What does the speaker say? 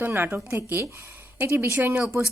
নাটক থেকে একটি বিষয় নিয়ে।